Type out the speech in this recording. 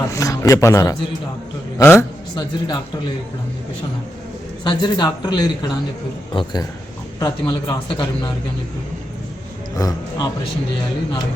చెప్పన్నారా? Surgery doctor ఆ? Surgery doctor లేరు ఇక్కడ అని చెప్పేసి అన్నారు. సర్జరీ డాక్టర్ లేరు ఇక్కడ అని చెప్పారు. ఓకే. ప్రతిమలకు రాస్తే కరీంనగర్కి అని చెప్పారు. ఆపరేషన్ చేయాలి నరం.